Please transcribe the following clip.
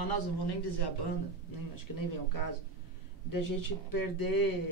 Manaus, não vou nem dizer a banda, nem, acho que nem vem ao caso, de a gente perder.